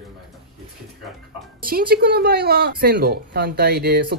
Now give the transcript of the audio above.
新築の場合は線路単体でそ